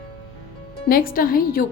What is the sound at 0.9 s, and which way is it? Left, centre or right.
Speech, left.